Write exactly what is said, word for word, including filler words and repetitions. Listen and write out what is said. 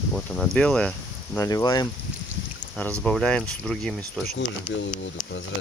Вот она белая. Наливаем, разбавляем с другим источником. Такую же белую воду, прозрачную.